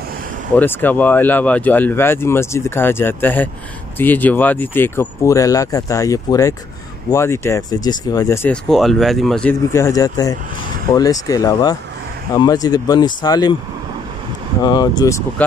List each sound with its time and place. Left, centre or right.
0.6 s speech: centre
14.6 s speech: centre